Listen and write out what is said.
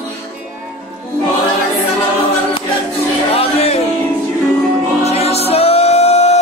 Amen. Jesus.